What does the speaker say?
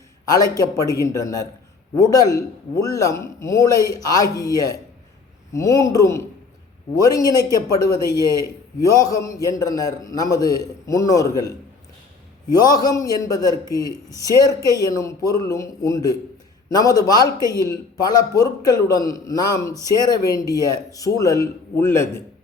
அழைக்கப்படுகின்றனர். உடல், உள்ளம், மூளை ஆகிய மூன்றும் ஒருங்கிணைக்கப்படுவதையே யோகம் என்றனர் நமது முன்னோர்கள். யோகம் என்பதற்கு சேர்க்கை எனும் பொருளும் உண்டு. நமது வாழ்க்கையில் பல பொருட்களுடன் நாம் சேர வேண்டிய சூழல் உள்ளது.